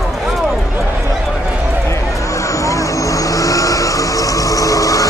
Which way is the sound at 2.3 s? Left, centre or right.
Left.